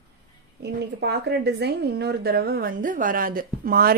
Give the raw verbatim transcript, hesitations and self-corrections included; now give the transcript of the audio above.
இன்றைக்கி பார்க்குற டிசைன் இன்னொரு தடவை வந்து வராது, மாறி.